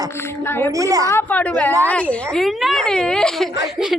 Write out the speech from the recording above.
நான் எப்படிமா பாடுவேன்? என்னடி?